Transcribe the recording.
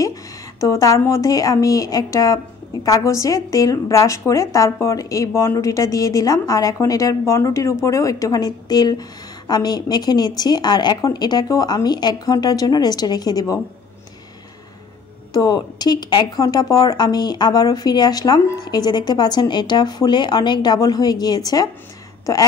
তো তার মধ্যে আমি একটা কাগজে তেল ব্রাশ করে তারপর এই বনরুটিটা দিয়ে দিলাম। আর এখন এটার বনরুটির উপরেও একটুখানি তেল আমি মেখে নিচ্ছি। আর এখন এটাকেও আমি 1 ঘন্টার জন্য রেস্টে রেখে দিব। তো ঠিক 1 ঘন্টা পর আমি আবারও ফিরে আসলাম। এই যে দেখতে পাচ্ছেন এটা ফুলে অনেক ডাবল হয়ে গিয়েছে। তো